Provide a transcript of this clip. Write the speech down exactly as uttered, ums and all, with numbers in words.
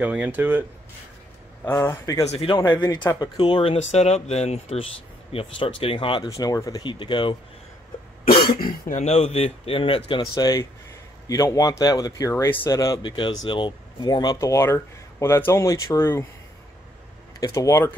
Going into it. Uh, because if you don't have any type of cooler in the setup, then there's, you know, if it starts getting hot, there's nowhere for the heat to go. Now, I know the, the internet's gonna say you don't want that with a pure race setup because it'll warm up the water. Well, that's only true if the water